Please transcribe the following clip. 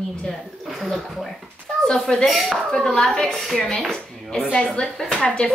Need to look for. So for the lava experiment, it says liquids have different.